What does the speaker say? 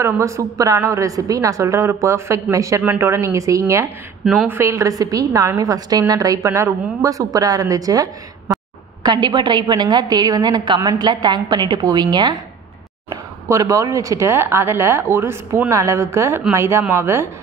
ரொம்ப சூப்பரான ஒரு ரெசிபி. நான் சொல்கிற ஒரு பர்ஃபெக்ட் மெஷர்மெண்ட்டோடு நீங்கள் செய்யுங்க. No fail recipe. நானுமே ஃபஸ்ட் டைம் தான் ட்ரை பண்ணேன். ரொம்ப சூப்பராக இருந்துச்சு. கண்டிப்பாக ட்ரை பண்ணுங்கள். தேடி வந்து எனக்கு கமெண்ட்டில் thank பண்ணிவிட்டு போவீங்க. ஒரு பவுல் வச்சுட்டு அதில் ஒரு ஸ்பூன் அளவுக்கு மைதா மாவு.